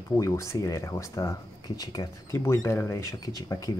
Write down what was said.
Pújó szélére hozta a kicsiket. Kibújt belőle, és a kicsik meg kívül.